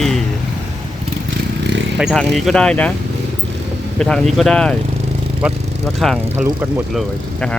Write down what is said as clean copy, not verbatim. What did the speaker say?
ไปทางนี้ก็ได้นะ ไปทางนี้ก็ได้ วัดระฆังทะลุกันหมดเลยนะฮะ